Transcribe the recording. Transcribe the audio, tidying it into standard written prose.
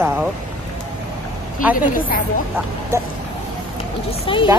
Out. I think Can you get on the sidewalk? I'm just saying.